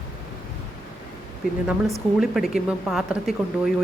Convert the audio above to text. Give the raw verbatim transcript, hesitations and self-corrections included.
പിന്നെ നമ്മൾ സ്കൂളിൽ പഠിക്കുമ്പം പാത്രത്തിൽ കൊണ്ടുപോയി.